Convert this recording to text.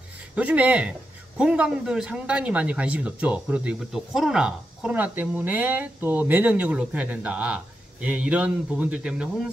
요즘에 건강들 상당히 많이 관심이 높죠. 그래도 이번 또 코로나 때문에 또 면역력을 높여야 된다. 예, 이런 부분들 때문에.